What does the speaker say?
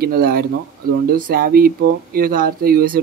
ായിരുന്നു. അതുകൊണ്ട് സാവി ഇപ്പോൾ ഈ ഒരു താരത്തെ USA.